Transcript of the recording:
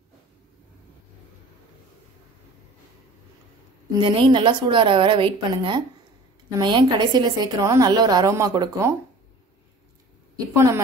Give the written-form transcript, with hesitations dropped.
இந்த நெய் நல்லா சூடாகிற வர வெயிட் பண்ணுங்கள். நம்ம ஏன் கடைசியில் சேர்க்குறோன்னா நல்ல ஒரு அரோமா கொடுக்கும். இப்போ நம்ம